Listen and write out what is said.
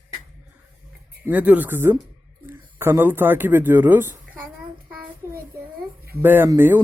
Ne diyoruz kızım? Kanalı takip ediyoruz. Kanalı takip ediyoruz. Beğenmeyi.